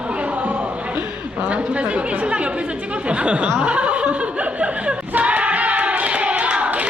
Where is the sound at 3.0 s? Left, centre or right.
Right.